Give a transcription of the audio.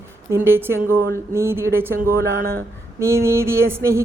നിന്റെ ചെങ്കോൽ നീതിയുടെ ചെങ്കോലാണ്. നീ നീതിയെ സ്നേഹിക്കുന്നു.